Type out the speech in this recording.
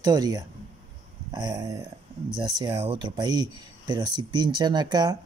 Historia, ya sea otro país, pero si pinchan acá.